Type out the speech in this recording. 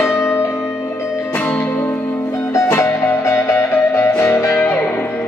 (no speech)